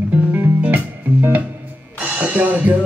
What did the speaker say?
I gotta go.